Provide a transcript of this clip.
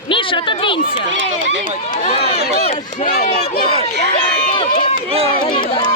Миша, отодвинься.